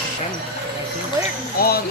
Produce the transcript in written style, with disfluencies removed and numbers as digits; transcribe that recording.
On.